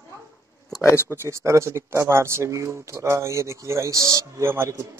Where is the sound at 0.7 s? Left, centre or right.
Left.